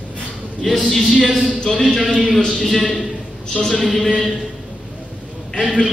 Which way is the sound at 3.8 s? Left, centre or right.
Centre.